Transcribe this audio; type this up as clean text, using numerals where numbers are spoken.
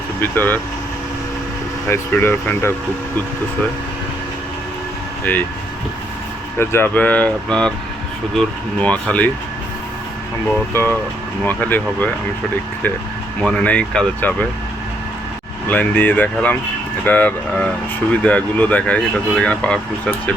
ভিতরে হাই স্পিডের ফ্যানটা খুব ঘুরতেছে। এই এটা যাবে আপনার সুদূর নোয়াখালী, সম্ভবত নোয়াখালী হবে, আমি সঠিক মনে নেই কাজে যাবে। লাইন দিয়ে দেখালাম, এটার সুবিধাগুলো দেখাই। এটা তো এখানে পাওয়ার সুইচ আছে।